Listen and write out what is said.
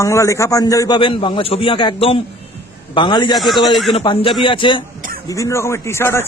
বাংলা লেখা পাঞ্জাবি পাবেন, বাংলা ছবি আঁকা, একদম বাঙালি জাতীয়তাবাদের জন্য পাঞ্জাবি আছে, বিভিন্ন রকমের টি শার্ট আছে।